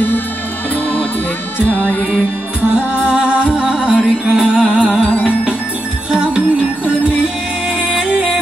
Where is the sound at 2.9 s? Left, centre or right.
Right.